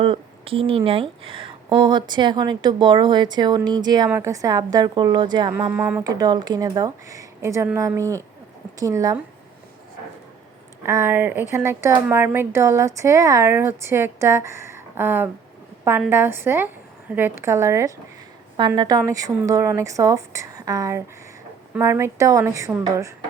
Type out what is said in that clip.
কিনি নাই। ও হচ্ছে এখন একটু বড় হয়েছে, ও নিজে আমার কাছে আবদার করলো যে মাম্মা আমাকে ডল কিনে দাও, এজন্য আমি কিনলাম। আর এখানে একটা মারমেড ডল আছে, আর হচ্ছে একটা পান্ডা আছে রেড কালারের। পান্ডাটা অনেক সুন্দর, অনেক সফট, আর মারমেডটাও অনেক সুন্দর।